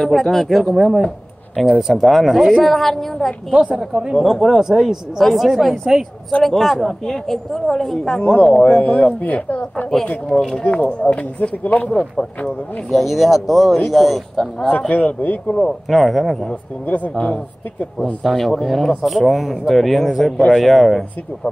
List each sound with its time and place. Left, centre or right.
0.0 s a woman's voice: centre
3.7 s a woman's voice: centre
8.6 s speech: left
10.6 s speech: left
11.9 s speech: centre
12.4 s a woman's voice: centre
14.7 s speech: left
15.9 s a woman's voice: centre
16.8 s speech: left
18.3 s a woman's voice: centre